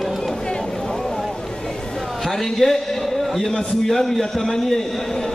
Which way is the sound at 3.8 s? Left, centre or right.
Centre.